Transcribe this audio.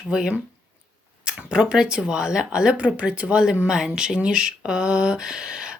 Ви пропрацювали, але пропрацювали менше, ніж